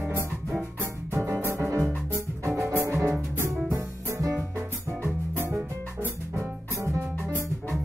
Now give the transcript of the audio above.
(no speech)